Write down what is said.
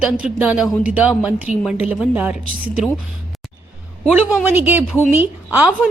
ತಂತ್ರಜ್ಞಾನ ಹೊಂದಿದ ಮಂತ್ರಿ ಮಂಡಲವನ್ನ ರಚಿಸಿದ್ರು. ಉಳುವವನಿಗೆ ಭೂಮಿ.